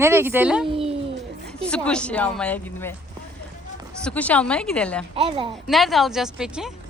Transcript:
Nereye gidelim? Squishy almaya gitmeye. Squishy almaya gidelim. Evet. Nerede alacağız peki?